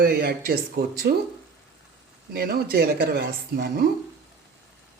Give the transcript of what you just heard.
Add చేసుకోవచ్చు. నేను జీలకర్ర వేస్తున్నాను.